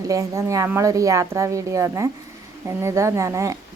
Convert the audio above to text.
ഇതാ നമ്മളൊരു യാത്രാ വീഡിയോ ആണ്. എന്നിതാ ഞാൻ.